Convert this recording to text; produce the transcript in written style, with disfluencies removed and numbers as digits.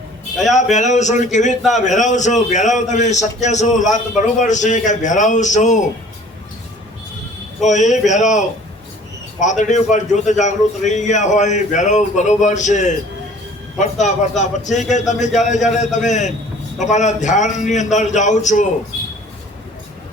કયા ભૈરવ છો ને કેવી રીતના ભૈરવ છો? ભૈરવ તમે સત્ય છો, વાત બરોબર છે કે ભૈરવ છો? તો એ ભૈરવ પાદડી ઉપર જ્યોત જાગૃત રહી ગયા હોય, એ ભૈરવ બરોબર છે. ફરતા ફરતા પછી કે તમે જ્યારે જ્યારે તમે તમારા ધ્યાનની અંદર જાઓ છો.